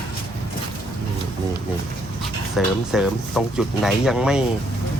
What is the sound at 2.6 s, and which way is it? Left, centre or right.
Speech, centre.